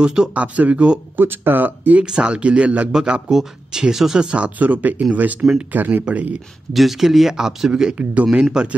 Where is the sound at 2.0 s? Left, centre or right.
Centre.